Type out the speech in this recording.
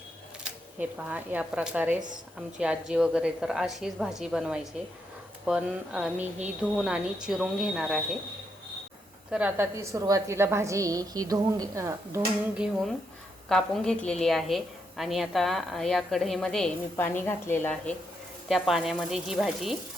हे पहा, या प्रकारेच आमची आजी वगैरे तर अशीच भाजी बनवायची, पण मी ही धुवून आणि चिरून घेणार आहे. तर आता ती सुरुवातीला भाजी ही धुवून घेऊन कापून घेतलेली आहे आणि आता या कढईमध्ये मी पाणी घातलेलं आहे. त्या पाण्यामध्ये ही भाजी.